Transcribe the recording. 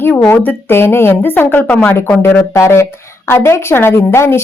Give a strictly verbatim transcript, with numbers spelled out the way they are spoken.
ಓದುತ್ತೇನೆ ಎಂದು ಸಂಕಲ್ಪ ಮಾಡಿಕೊಂಡಿರುತ್ತಾರೆ. ಅದೇ ಕ್ಷಣದಿಂದ.